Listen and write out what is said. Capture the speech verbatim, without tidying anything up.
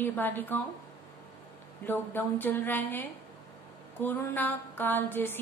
बालिकाओं, लॉकडाउन चल रहा है, कोरोना काल जैसी।